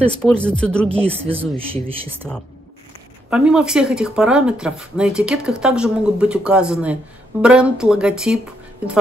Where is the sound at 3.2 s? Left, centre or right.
Centre.